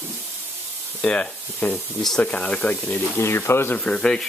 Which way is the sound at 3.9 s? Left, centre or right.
Centre.